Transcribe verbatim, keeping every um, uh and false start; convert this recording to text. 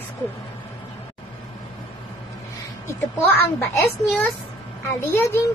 School. Ito po ang Baes News, Aliyah Jing.